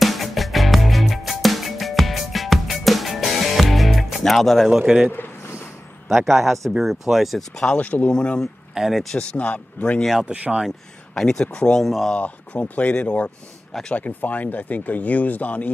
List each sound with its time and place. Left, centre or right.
0.0 s music: centre
4.2 s speech: centre
4.6 s a man's voice: centre
6.0 s a man's voice: centre
7.6 s speech: left
8.1 s a man's voice: left
8.7 s speech: centre
9.2 s a man's voice: left
10.2 s speech: right
11.3 s a man's voice: left
11.8 s speech: centre
12.2 s speech: left